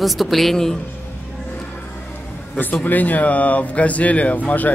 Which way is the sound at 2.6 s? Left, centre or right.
Left.